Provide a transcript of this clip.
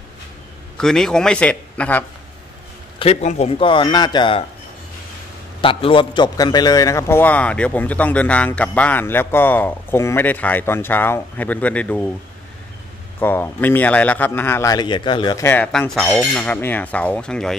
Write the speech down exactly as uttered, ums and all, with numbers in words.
คืนนี้คงไม่เสร็จนะครับ คลิปของผมก็น่าจะ ตัดรวมจบกันไปเลยนะครับเพราะว่าเดี๋ยวผมจะต้องเดินทางกลับบ้านแล้วก็คงไม่ได้ถ่ายตอนเช้าให้เพื่อนๆได้ดู ก็ไม่มีอะไรแล้วครับนะฮะรายละเอียดก็เหลือแค่ตั้งเสานะครับเนี่ยเสาช่างหยอย